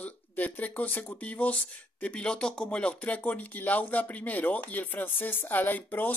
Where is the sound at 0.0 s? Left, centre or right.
Left.